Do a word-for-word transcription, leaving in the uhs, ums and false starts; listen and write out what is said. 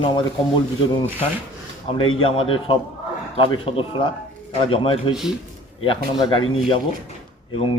আমাদের কম্বল বিতরণ অনুষ্ঠান। আমরা এই যে আমাদের সব ক্লাবের সদস্যরা তারা জমায়েত হয়েছি। এই এখন আমরা গাড়ি নিয়ে যাব এবং।